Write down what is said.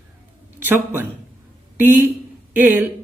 56. TL.